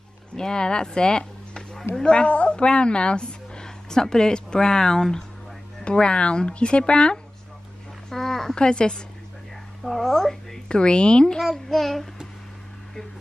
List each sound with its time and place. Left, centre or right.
0.4 s a woman's voice: left
8.1 s a sound: centre
8.5 s speech: left
9.8 s speech: centre
10.7 s speech: left
11.5 s child singing: centre